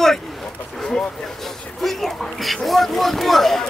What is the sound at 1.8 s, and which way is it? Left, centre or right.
Speech, centre.